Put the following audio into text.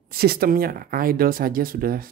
Sistemnya idle saja sudah.